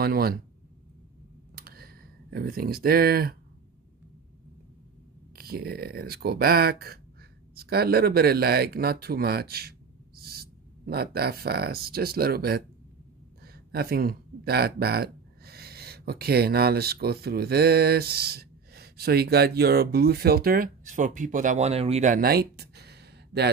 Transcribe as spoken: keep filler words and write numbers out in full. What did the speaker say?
One. Everything is there. Okay, let's go back. It's got a little bit of lag, not too much. It's not that fast, just a little bit. Nothing that bad. Okay, now let's go through this. So you got your blue filter. It's for people that wanna read at night. That